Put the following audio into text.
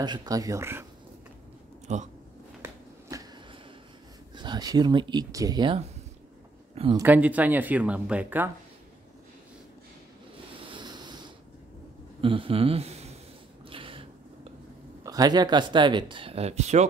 Даже ковер. О. Фирмы Икея. Кондиционер фирмы Бека. Угу. Хозяйка оставит все,